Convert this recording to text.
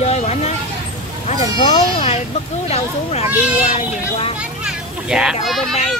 Chơi bển á, ở thành phố bất cứ đâu xuống là đi qua vườn hoa. Dạ. Đậu bên đây.